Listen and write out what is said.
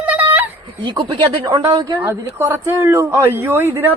ഈ കുപ്പിക്കകത്ത് ഉണ്ടാ നോക്കിയാ. അതില് കുറച്ചേ ഉള്ളൂ. അയ്യോ, ഇതിനകത്ത്.